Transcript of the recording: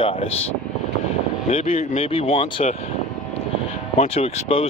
Guys, maybe want to expose.